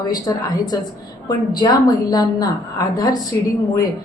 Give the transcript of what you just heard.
तर आहेचच, पण ज्या महिलांना आधार सीडिंगमुळे.